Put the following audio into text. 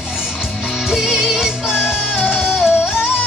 People.